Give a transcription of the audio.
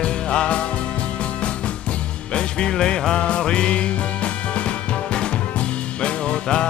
בשבילי הרים מאותה.